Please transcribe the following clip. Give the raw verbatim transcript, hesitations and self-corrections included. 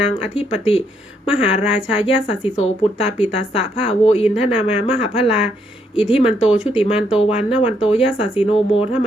นังอธิปติ มหาราชายาสสิโสปุตตาปิตัสสะภาโวอินทนามามหพลา อิทิมันโตชุติมันโตวันนวันโตยาสสิโนโมท